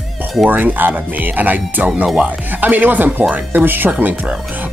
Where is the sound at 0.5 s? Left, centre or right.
Right.